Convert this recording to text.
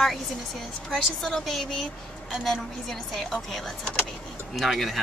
He's going to see this precious little baby, and then he's going to say, okay, let's have a baby. Not going to happen.